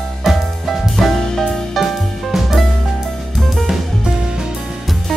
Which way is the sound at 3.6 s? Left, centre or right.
Centre.